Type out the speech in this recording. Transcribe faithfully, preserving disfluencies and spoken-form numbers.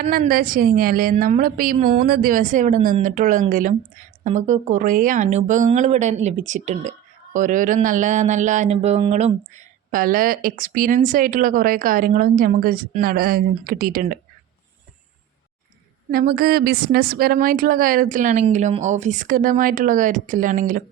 കാരണം എന്താ വെച്ച് കഴിഞ്ഞാൽ, നമ്മളിപ്പോൾ ഈ മൂന്ന് ദിവസം ഇവിടെ നിന്നിട്ടുള്ളെങ്കിലും നമുക്ക് കുറേ അനുഭവങ്ങൾ ഇവിടെ ലഭിച്ചിട്ടുണ്ട്. ഓരോരോ നല്ല നല്ല അനുഭവങ്ങളും പല എക്സ്പീരിയൻസ് ആയിട്ടുള്ള കുറേ കാര്യങ്ങളും നമുക്ക് നട കിട്ടിയിട്ടുണ്ട്. നമുക്ക് ബിസിനസ് പരമായിട്ടുള്ള കാര്യത്തിലാണെങ്കിലും ഓഫീസ് പരമായിട്ടുള്ള കാര്യത്തിലാണെങ്കിലും.